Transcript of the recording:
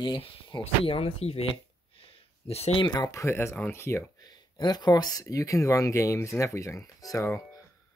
We'll see on the TV the same output as on here. And of course, you can run games and everything. So.